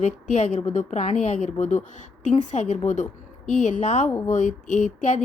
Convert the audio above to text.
ವ್ಯಕ್ತಿ ಆಗಿರ್ಬೋದು, ಪ್ರಾಣಿ ಆಗಿರ್ಬೋದು, ಥಿಂಗ್ಸ್ ಆಗಿರ್ಬೋದು, ಈ ಎಲ್ಲ ಇತ್ಯಾದಿ.